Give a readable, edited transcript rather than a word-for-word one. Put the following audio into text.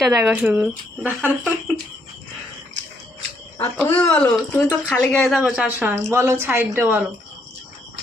দেখো শুধু। দারুণ। আর তুমি বলো, তুমি তো খালি গায়ে থাকো সবসময়, বলো সাইডটা বলো।